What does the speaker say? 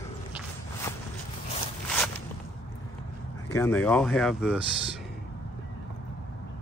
Again, they all have this